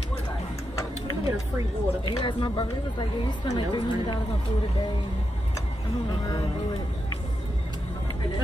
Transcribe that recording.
Let me get a free water. You guys, my brother was like, yeah, you spend like $300 on food a day. I don't know how I do it.